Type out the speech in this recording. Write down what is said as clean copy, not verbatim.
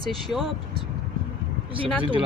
8, vin atunci.